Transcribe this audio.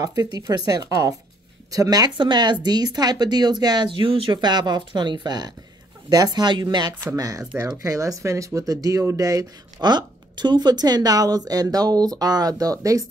50% off. To maximize these type of deals, guys, use your 5 off 25. That's how you maximize that. Okay, let's finish with the DealDey. Up 2 for $10, and those are they.